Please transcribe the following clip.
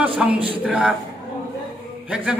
Samung sitra phekjak.